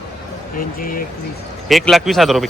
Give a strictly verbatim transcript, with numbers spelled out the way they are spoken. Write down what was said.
यांचे एकवीस. एक लाख वीस हजार रुपये.